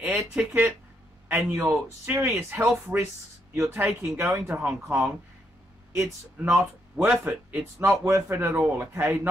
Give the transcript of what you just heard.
Air ticket and your serious health risks you're taking going to Hong Kong, it's not worth it. It's not worth it at all, okay?